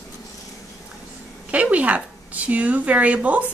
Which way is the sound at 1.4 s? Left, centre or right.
Centre.